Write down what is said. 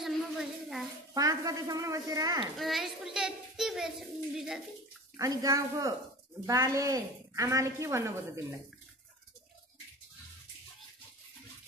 बसेर। 5 गतेसम्म बसेर? स्कुल त यति बेर बिदा। अनि गाउँको बाले आमाले के भन्नुभयो त तिमीलाई?